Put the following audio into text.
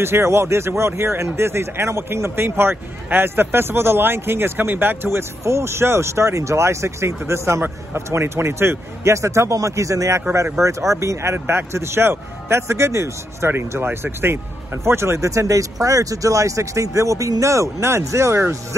Here at Walt Disney World here in Disney's Animal Kingdom theme park as the Festival of the Lion King is coming back to its full show starting July 16th of this summer of 2022. Yes, the Tumble Monkeys and the Acrobatic Birds are being added back to the show. That's the good news starting July 16th. Unfortunately, the 10 days prior to July 16th, there will be no, none, zero,